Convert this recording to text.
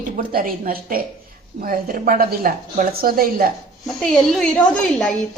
ಇಟ್ಬಿಡ್ತಾರೆ ಇದನ್ನಷ್ಟೇ, ಎದುರು ಮಾಡೋದಿಲ್ಲ, ಬಳಸೋದೇ ಇಲ್ಲ. ಮತ್ತೆ ಎಲ್ಲೂ ಇರೋದು ಇಲ್ಲ ಈ.